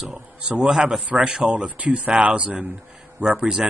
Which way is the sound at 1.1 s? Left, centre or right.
Right.